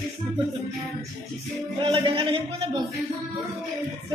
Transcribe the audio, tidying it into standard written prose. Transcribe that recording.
Talagang anuhin ko na ba?